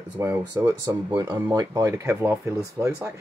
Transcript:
as well. So at some point I might buy the Kevlar fillers for those. I